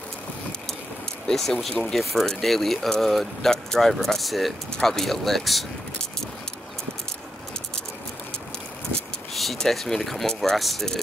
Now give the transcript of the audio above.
They said, what you gonna get for a daily driver? I said, probably a Lex. She texted me to come over. I said,